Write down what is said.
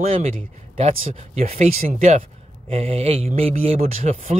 Calamity. That's you're facing death. And hey, you may be able to flee.